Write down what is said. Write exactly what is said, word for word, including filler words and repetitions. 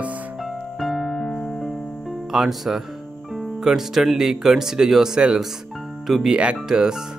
Answer. Constantly consider yourselves to be actors.